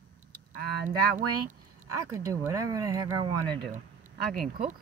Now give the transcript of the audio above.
And that way, I could do whatever the heck I want to do. I can cook.